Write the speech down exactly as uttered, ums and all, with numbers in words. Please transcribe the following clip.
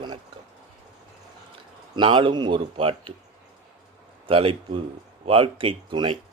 வணக்கம். நாளும் ஒரு பாட்டு. தலைப்பு வாழ்க்கை துணை.